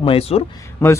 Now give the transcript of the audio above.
Mysore.